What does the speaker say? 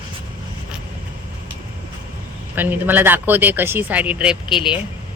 पण मी तुम्हाला दाखवते कशी साडी ड्रेप केली आहे.